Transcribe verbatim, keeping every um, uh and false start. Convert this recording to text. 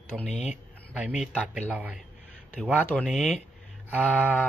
ตรงนี้ใบมีดตัดเป็นรอย ถือว่าตัวนี้